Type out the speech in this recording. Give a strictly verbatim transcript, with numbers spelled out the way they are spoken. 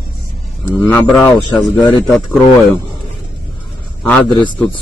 Набрал, сейчас, говорит, открою. Адрес тут.